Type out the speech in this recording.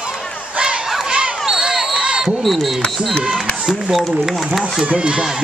Holder will receive it and stand all the way down past the 35.